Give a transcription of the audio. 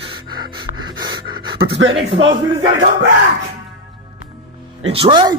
But this man exposed me, he's gonna come back! And Trey?